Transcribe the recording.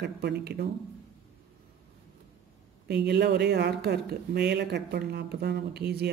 Cut பண்ணிக்கணும். இப்போ இங்கெல்லாம் ஒரே ஆர்க்காக இருக்குது, மேலே கட் பண்ணலாம், அப்போ தான் நமக்கு ஈஸியாக.